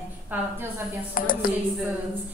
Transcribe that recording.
Fala, Deus abençoe vocês todos.